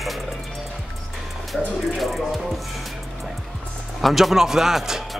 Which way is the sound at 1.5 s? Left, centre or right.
Centre.